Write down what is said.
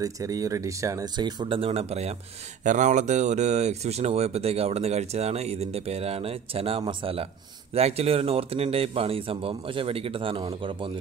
ചെറിയൊരു ഡിഷാണ്, street food എന്ന് വേണമെങ്കിൽ പറയാം. എറണാകുളത്ത് ഒരു എക്സിബിഷന് പോയപ്പോഴത്തേക്ക് അവിടെ നിന്ന് കഴിച്ചതാണ്. ഇതിന്റെ പേരാണ് ചന മസാല. ഇത് ആക്ച്വലി ഒരു നോർത്ത് ഇന്ത്യൻ ടൈപ്പാണ് ഈ സംഭവം, പക്ഷേ വെടിക്കെട്ട് സാധനമാണ്, കുഴപ്പമൊന്നുമില്ല.